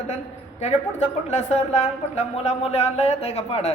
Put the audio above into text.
त्याच्या पुढचा कुठला सरला आणि कुठला मुला मुलांना येत आहे का पाडा?